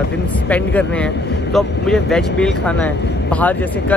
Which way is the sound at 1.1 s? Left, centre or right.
Left.